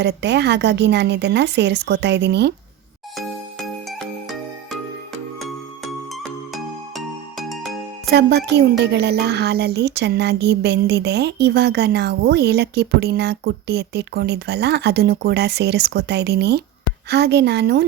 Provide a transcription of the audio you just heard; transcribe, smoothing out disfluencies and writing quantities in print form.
ಬರುತ್ತೆ, ಹಾಗಾಗಿ ನಾನು ಇದನ್ನು ಸೇರಿಸ್ಕೋತಾ ಇದ್ದೀನಿ. ಸಬ್ಬಕ್ಕಿ ಉಂಡೆಗಳೆಲ್ಲ ಹಾಲಲ್ಲಿ ಚೆನ್ನಾಗಿ ಬೆಂದಿದೆ. ಇವಾಗ ನಾವು ಏಲಕ್ಕಿ ಪುಡಿನ ಕುಟ್ಟಿ ಎತ್ತಿಟ್ಕೊಂಡಿದ್ವಲ್ಲ, ಅದನ್ನು ಕೂಡ ಸೇರಿಸ್ಕೋತಾ ಇದ್ದೀನಿ. ಹಾಗೆ ನಾನು